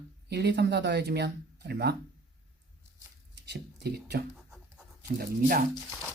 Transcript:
1, 2, 3, 4 더해주면 얼마? 10 되겠죠. 정답입니다.